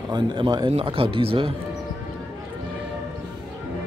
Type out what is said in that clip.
Ein MAN Ackerdiesel.